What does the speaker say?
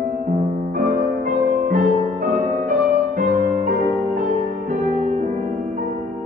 (no speech)